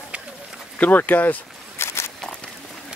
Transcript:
Good work, guys.